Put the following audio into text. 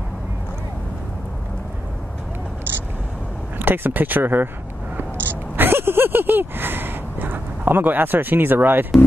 Take some picture of her. I'm gonna go ask her if she needs a ride.